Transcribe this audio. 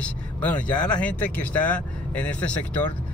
Bueno, ya la gente que está en este sector